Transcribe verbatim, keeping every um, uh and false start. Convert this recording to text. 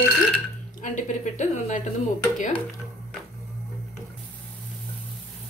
അണ്ടിപ്പരിപ്പിട്ട് നന്നായിട്ടൊന്ന് മൂപ്പിക്കുക.